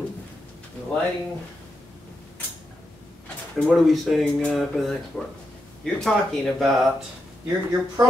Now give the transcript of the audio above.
The lighting. And what are we saying for the next part? You're talking about, you're pro.